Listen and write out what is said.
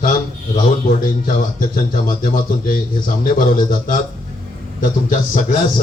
राहुल बोर्डेंच्या अध्यक्षांच्या माध्यमातून जे हे सामने भरवले जातात, त्या तुमच्या सगळ्या.